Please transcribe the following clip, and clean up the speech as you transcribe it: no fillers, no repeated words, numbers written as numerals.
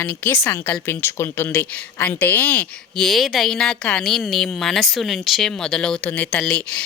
సంకల్పించుకుంటుంది. అంటే ఏదైనా కానీ నీ మనసు నుంచే మొదలవుతుంది తల్లి.